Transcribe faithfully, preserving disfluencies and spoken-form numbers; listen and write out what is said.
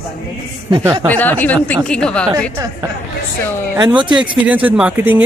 Without even thinking about it. So. And what's your experience with marketing?